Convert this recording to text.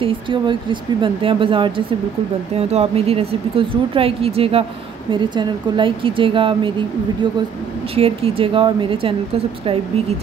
Tasty और बहुत crispy बनते हैं, बाज़ार जैसे बिल्कुल बनते हैं। तो आप मेरी रेसिपी को ज़रूर ट्राई कीजिएगा, मेरे चैनल को लाइक कीजिएगा, मेरी वीडियो को शेयर कीजिएगा और मेरे चैनल को सब्सक्राइब भी कीजिएगा।